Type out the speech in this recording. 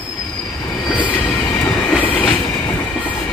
(no speech)